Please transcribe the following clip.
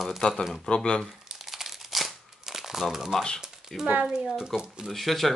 Nawet tata miał problem. Dobra, masz. I Mam ją. Tylko świeć jak.